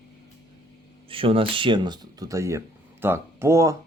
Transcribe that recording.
Що у нас ще тут є? Так, по